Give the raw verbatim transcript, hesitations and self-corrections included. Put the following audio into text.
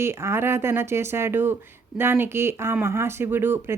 ఆరాధన చేశాడు. దానికి ఆ మహాశివుడు.